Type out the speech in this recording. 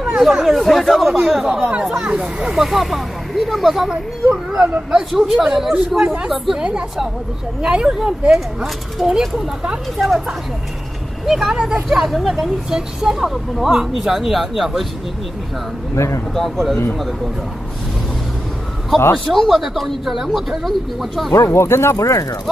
你这你有啥办法？你没啥办法，你这没啥办法，你有人来修车来了，你就人家小伙子说，俺又认不得人，公里公道，刚你在我咋说？你刚才在这样子，我跟你现场都不能。你先回去，你先没事。我刚过来的时候我再跟着。他不行，我得到你这来，我开始你给我转。不是，我跟他不认识。